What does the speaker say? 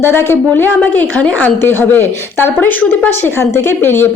দাদাকে বলে আমাকে এখানে আনতে হবে। তারপরে সুদীপা সেখান থেকে বেরিয়ে।